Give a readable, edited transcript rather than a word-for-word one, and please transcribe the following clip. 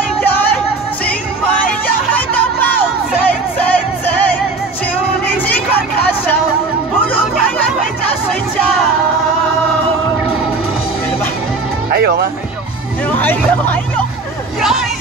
今晚要嗨到爆，醉醉醉，就你这款卡笑，不如快快回家睡觉。没了吧？还有吗？还有还有还有。